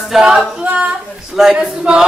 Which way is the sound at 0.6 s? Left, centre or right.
Right.